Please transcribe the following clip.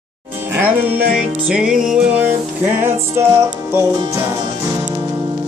And an 18-wheeler can't stop on a dime.